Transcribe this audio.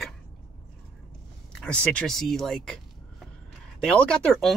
A citrusy, like, they all got their own